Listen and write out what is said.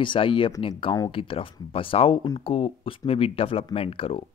आइए अपने गाँव की तरफ, बसाओ उनको, उसमें भी डेवलपमेंट करो।